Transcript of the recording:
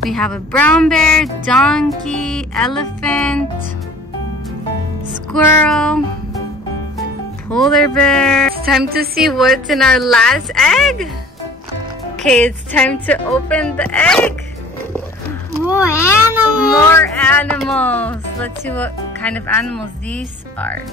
We have a brown bear, donkey, elephant, squirrel, polar bear. It's time to see what's in our last egg. Okay, it's time to open the egg. More animals. More animals. Let's see what kind of animals these are.